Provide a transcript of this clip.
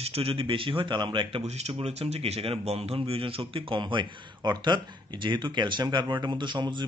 যদি বেশি হয় তাহলে আমরা একটা বৈশিষ্ট্য বলেছিলাম যে কি সেখানে বন্ধন বিয়োজন শক্তি কম হয়, অর্থাৎ যেহেতু ক্যালসিয়াম কার্বনেটের মধ্যে সমযোজী।